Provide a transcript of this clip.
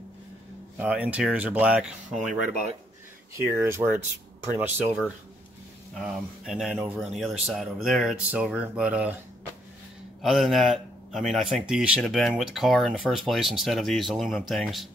Interiors are black. Only right about here is where it's pretty much silver. And then over on the other side over there, it's silver. But other than that, I mean, I think these should have been with the car in the first place instead of these aluminum things.